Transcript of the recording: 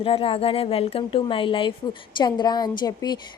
రాగానే welcome to my life Chandra అని చెప్పి.